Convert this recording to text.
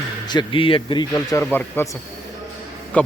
Jaggi agriculture workers.